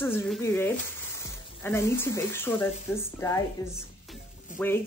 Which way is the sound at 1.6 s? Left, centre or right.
Left.